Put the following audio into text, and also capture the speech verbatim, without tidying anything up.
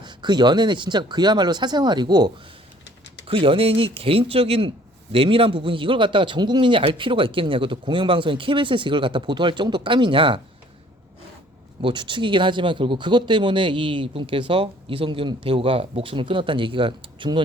그 연예인의 진짜 그야말로 사생활이고 그 연예인이 개인적인 내밀한 부분이 이걸 갖다가 전 국민이 알 필요가 있겠느냐. 그것도 공영방송인 케이비에스에서 이걸 갖다 보도할 정도 깜이냐. 뭐 추측이긴 하지만 결국 그것 때문에 이분께서 이선균 배우가 목숨을 끊었다는 얘기가 중론.